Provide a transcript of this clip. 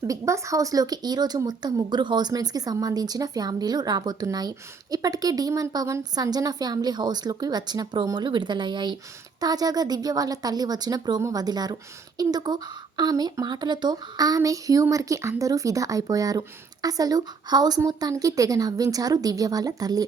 Big boss హౌస్లోకి ఈరోజు మొత్తం ముగ్గురు హౌస్మేట్స్కి సంబంధించిన ఫ్యామిలీలు రాబోతున్నాయి. ఇప్పటికే డీమన్ పవన్, సంజన ఫ్యామిలీ హౌస్లోకి వచ్చిన ప్రోమోలు విడుదలయ్యాయి. తాజాగా దివ్య వాళ్ళ తల్లి వచ్చిన ప్రోమో వదిలారు. ఇందుకు ఆమె మాటలతో, ఆమె హ్యూమర్కి అందరూ ఫిదా అయిపోయారు. అసలు హౌస్ మొత్తానికి తెగ నవ్వించారు దివ్య వాళ్ళ తల్లి.